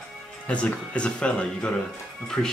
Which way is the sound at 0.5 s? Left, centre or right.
Centre.